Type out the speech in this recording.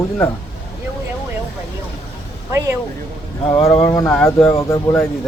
જ ને. એવું એવું એવું ભાઈ, એવું ભાઈ, એવું. હા, બરાબર. મને આવ્યો તો એ વગર બોલાવી દીધા.